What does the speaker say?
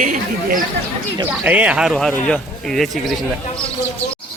અહીંયા સારું સારું, જો, જય શ્રી કૃષ્ણ.